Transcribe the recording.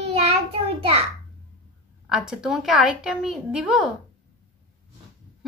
আচ্ছা, তোমাকে আরেকটা আমি দিব।